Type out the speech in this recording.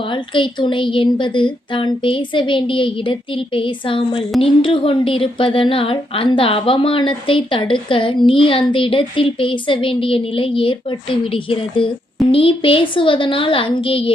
வாழ்க்கை துணை என்பது தான் பேச வேண்டிய இடத்தில் பேசாமல் நின்று கொண்டிருப்பதனால் அந்த அவமானத்தை தடுக்க நீ அந்த இடத்தில் பேச வேண்டிய நிலை ஏற்பட்டு விடுகிறது. நீ பேசுவதனால் அங்கே.